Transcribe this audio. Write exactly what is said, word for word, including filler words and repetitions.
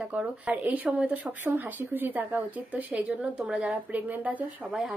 করো। আর এই সময় তো সবসময় হাসি খুশি থাকা উচিত, তো সেই জন্য তোমরা যারা প্রেগনেন্ট আছো সবাই।